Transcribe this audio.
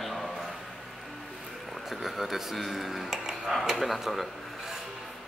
我这个喝的是，我被拿走了。